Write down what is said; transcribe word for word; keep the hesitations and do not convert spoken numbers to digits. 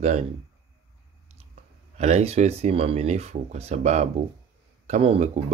Gani? Anahisi wewe si mwaminifu kwa sababu kama umekubali.